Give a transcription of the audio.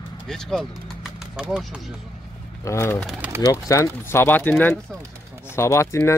Geç kaldım. Sabah uçuracağız onu. Ha, yok sen sabah dinlen. Sabah dinlen.